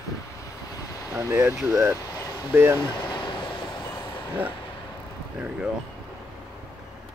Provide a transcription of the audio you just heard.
On the edge of that bin. Yeah, there we go.